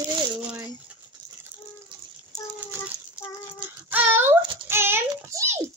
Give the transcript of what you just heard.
Little one. OMG!